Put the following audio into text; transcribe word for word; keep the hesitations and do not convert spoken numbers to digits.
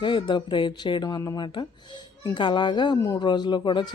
ఇద్దరు ప్రేయర్ చేయడం అన్నమాట. ఇంకా అలాగా మూడు రోజులు కూడా.